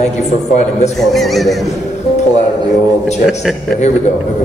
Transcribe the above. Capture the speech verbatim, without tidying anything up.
Thank you for finding this one for me to pull out of the old chest. But here we go. Here we go.